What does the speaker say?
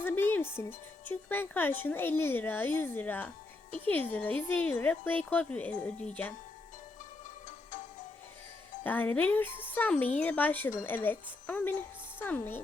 Yazabilir misiniz? Çünkü ben karşılığında 50 lira, 100 lira, 200 lira, 150 lira play code ödeyeceğim. Yani beni hırsız sanmayın. Yine başladım, evet. Ama beni hırsız sanmayın.